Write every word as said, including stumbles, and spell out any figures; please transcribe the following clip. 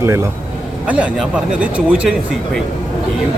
ഇല്ലല്ലോ. അല്ല, ഞാൻ പറഞ്ഞത് ചോദിച്ചു കഴിഞ്ഞാൽ, സി, ഇപ്പൊ ഈ.